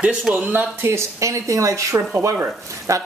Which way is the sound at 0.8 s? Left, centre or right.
Right.